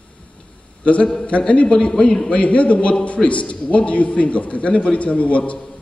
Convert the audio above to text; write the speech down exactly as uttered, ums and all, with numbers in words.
Does it, can anybody, when you, when you hear the word priest, what do you think of? Can anybody tell me what?